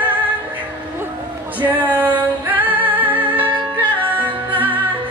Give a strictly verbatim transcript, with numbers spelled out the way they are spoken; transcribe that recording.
Jangan.